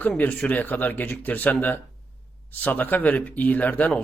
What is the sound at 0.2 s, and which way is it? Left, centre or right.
Speech, left.